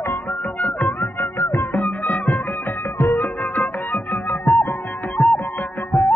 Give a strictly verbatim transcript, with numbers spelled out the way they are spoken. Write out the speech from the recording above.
(no speech)